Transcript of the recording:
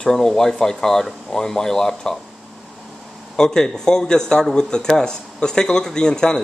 Internal Wi-Fi card on my laptop. Okay, before we get started with the test, let's take a look at the antenna.